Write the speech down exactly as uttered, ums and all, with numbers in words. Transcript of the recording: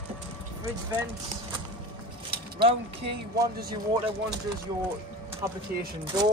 Fridge vents, round key, one does your water, one does your habitation door.